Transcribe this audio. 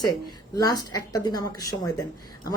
Last একটা দিন আমাকে সময় দেন। আমার।